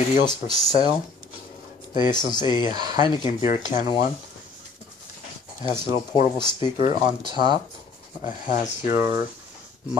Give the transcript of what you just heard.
Radios for sale. This is a Heineken beer can one. It has a little portable speaker on top. It has your